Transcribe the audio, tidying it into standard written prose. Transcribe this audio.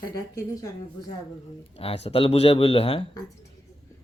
ডাকিয়ে নিয়ে আমি বুঝায় বলবো। আচ্ছা, তাহলে বুঝাই বললো। হ্যাঁ। আচ্ছা ঠিক আছে।